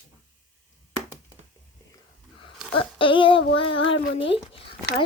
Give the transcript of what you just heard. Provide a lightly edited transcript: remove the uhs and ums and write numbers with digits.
이게 뭐예요, 할머니?